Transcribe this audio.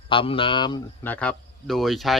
ปั๊มน้ำนะครับ โดยใช้